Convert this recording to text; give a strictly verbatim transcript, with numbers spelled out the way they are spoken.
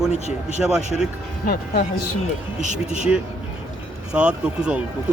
on iki. İşe başladık. Şimdi. İş bitişi saat dokuz oldu. dokuz.